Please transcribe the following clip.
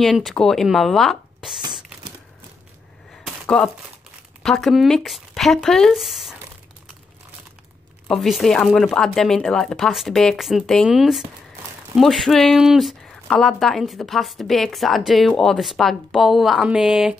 To go in my wraps. Got a pack of mixed peppers. Obviously, I'm going to add them into like the pasta bakes and things. Mushrooms, I'll add that into the pasta bakes that I do, or the spag bol that I make.